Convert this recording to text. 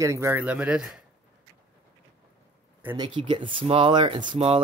Getting very limited. And they keep getting smaller and smaller.